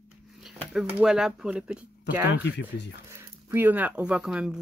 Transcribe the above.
Voilà pour les petites cartes. Qui fait plaisir. Puis on va quand même